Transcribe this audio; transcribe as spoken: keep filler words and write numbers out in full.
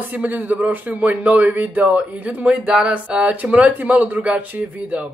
Svima ljudi, dobrodošli u moj novi video i ljudi moji, danas uh, ćemo raditi malo drugačiji video.